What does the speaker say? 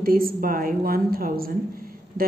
This by 1000.